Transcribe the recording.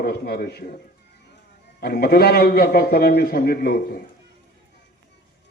असणारे शहर. आणि मतदानाला जात असताना मी सांगितलं होतं.